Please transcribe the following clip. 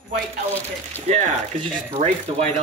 White elephant. Yeah, because you just break the white